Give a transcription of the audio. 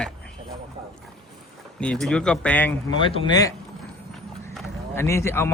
นี่พิยุทธก็แปลงมาไว้ตรงนี้ อันนี้ที่เอามา